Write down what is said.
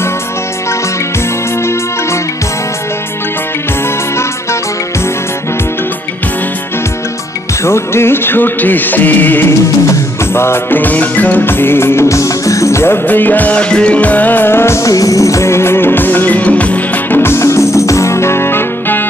छोटी छोटी सी बातें कभी जब याद आती है।